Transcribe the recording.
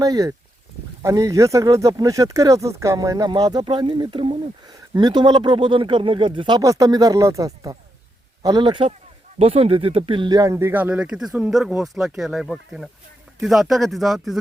नाही आहेत. आणि हे सगळं जपणं शेतकऱ्याचंच काम आहे ना. माझा प्राणी मित्र म्हणून मी तुम्हाला प्रबोधन करणं गरजेचं. साप असता मी धरलाच असता. आलं लक्षात? बसून दे तिथं पिल्ली अंडी घालायला. किती सुंदर घोसला केलाय बघ तिनं. ती जात्या का तिचं?